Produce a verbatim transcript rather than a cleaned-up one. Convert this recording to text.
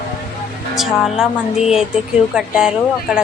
చాలా మంది అయితే క్యూ కట్టారు అక్కడ.